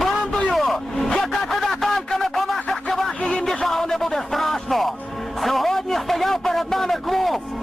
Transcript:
Бандою, яка сюди танками по наших тілах і їм нічого не буде страшно. Сьогодні стояв перед нами клуб.